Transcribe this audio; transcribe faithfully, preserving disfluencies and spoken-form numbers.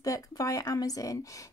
Book via Amazon.